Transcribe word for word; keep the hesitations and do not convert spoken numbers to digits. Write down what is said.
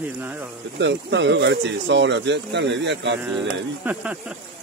等等下共你解收了，这等下你爱加钱呢，你。